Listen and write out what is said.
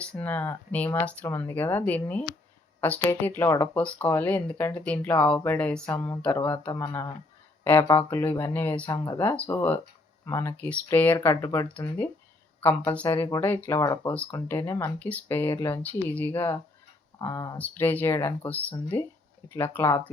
చేసిన నీమాస్త్రం ఉంది కదా, దీన్ని ఫస్ట్ అయితే ఇట్లా వడపోసుకోవాలి. ఎందుకంటే దీంట్లో ఆవు పేడ వేసాము, తర్వాత మన వేపాకులు ఇవన్నీ వేసాం కదా. సో మనకి స్ప్రేయర్ అడ్డుపడుతుంది. కంపల్సరీ కూడా ఇట్లా వడపోసుకుంటేనే మనకి స్ప్రేయర్లోంచి ఈజీగా స్ప్రే చేయడానికి వస్తుంది. ఇట్లా క్లాత్.